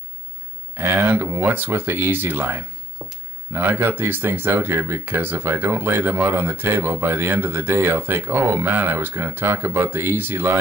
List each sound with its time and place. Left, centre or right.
0.7 s speech: right
1.2 s speech: right
3.0 s a sound: centre
3.5 s speech: right